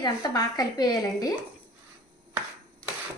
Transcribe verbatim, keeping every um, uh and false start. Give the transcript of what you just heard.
ఇదంతా బాగా కలిపేయాలండి.